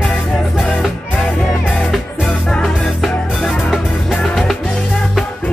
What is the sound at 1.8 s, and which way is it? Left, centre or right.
Music, centre.